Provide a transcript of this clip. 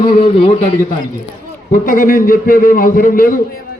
రోజు ఓటు అడిగటానికి. కొత్తగా నేను చెప్పేది ఏం అవసరం లేదు.